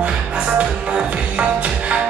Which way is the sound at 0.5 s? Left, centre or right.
Right.